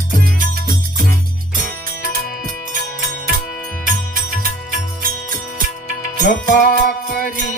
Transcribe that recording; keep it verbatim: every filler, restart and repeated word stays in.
કૃપા કરી.